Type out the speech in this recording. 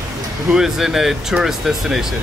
Who is in a tourist destination.